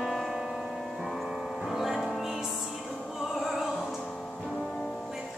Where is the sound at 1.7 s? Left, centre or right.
Centre.